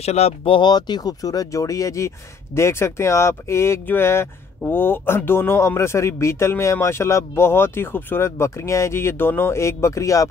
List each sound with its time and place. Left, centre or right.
0.4 s speech: left